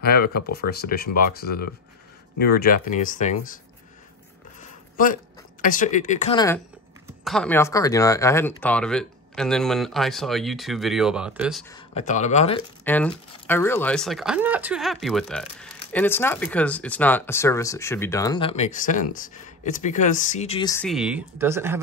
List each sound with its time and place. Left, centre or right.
0.0 s speech: left
4.6 s speech: left; by 11.6 s centre
11.7 s speech: centre
12.8 s speech: centre